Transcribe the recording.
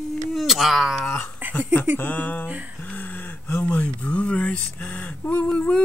Ah. Oh, my boobers. Woo, woo, woo.